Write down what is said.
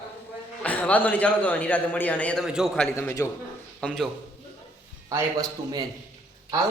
વાંધો નહીં, ચાલો તો નિરાતે મળીએ. અને અહીંયા તમે જો, ખાલી તમે જો, સમજો, આ એક વસ્તુ મેન. આ.